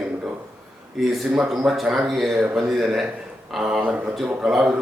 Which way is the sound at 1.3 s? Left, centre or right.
Centre.